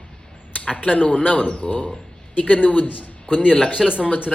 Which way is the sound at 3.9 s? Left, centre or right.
Left.